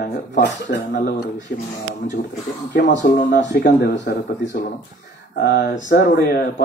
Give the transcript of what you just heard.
Fast நல்ல ஒரு விஷயம் அமைஞ்சு கொடுத்துருக்கு. முக்கியமாக சொல்லணும்னா ஸ்ரீகாந்த் தேவ சாரை பற்றி சொல்லணும். சாருடைய.